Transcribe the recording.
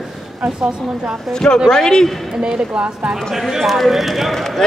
I saw someone drop theirs. Let's go, Brady. And they had a glass back and it shattered.